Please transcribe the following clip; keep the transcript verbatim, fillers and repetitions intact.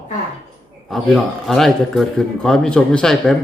ค่ะ เอาพี่น้องอะไรจะเกิดขึ้น ขอให้มีโชคมีชัยไป